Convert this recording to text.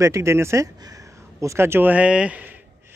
देने से उसका जो है।